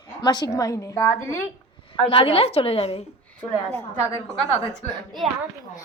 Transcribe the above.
মাসিক মাইনে। না দিলি না দিলে চলে যাবে। চলে আসবে। যাদের খোকা তাদের চলে আসবে।